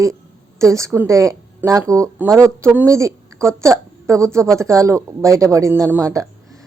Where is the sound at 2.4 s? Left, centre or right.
Right.